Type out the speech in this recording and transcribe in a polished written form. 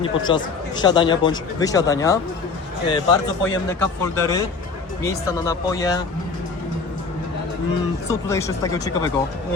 Podczas wsiadania bądź wysiadania. Bardzo pojemne cup holdery, miejsca na napoje. Co tutaj jeszcze jest takiego ciekawego?